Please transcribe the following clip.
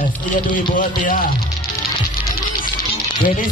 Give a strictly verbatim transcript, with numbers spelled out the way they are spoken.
Iya dua ibu ya. Gladys.